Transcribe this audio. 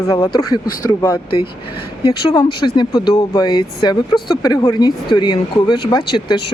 Сказала, трохи кострубатий. Якщо вам щось не подобається, ви просто перегорніть сторінку. Ви ж бачите, що